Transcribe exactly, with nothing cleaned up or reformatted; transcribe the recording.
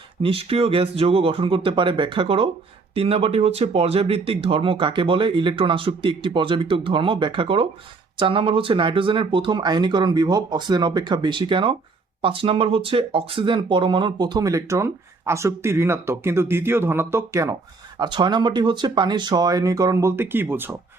নিষ্ক্রিয় গ্যাস যৌগ গঠন করতে পারে, ব্যাখ্যা করো। তিন নম্বরটি হচ্ছে পর্যাবৃত্তিক ধর্ম কাকে বলে? ইলেকট্রন আসক্তি একটি পর্যাবৃত্তিক ধর্ম, ব্যাখ্যা করো। চার নম্বর হচ্ছে নাইট্রোজেনের প্রথম আয়নীকরণ বিভব অক্সিজেন অপেক্ষা বেশি কেন? পাঁচ নম্বর হচ্ছে অক্সিজেন পরমাণুর প্রথম ইলেকট্রন আসক্তি ঋণাত্মক কিন্তু দ্বিতীয় ধনাত্মক কেন? আর ছয় নম্বরটি হচ্ছে পানির স্ব-আয়নীকরণ বলতে কি বোঝো?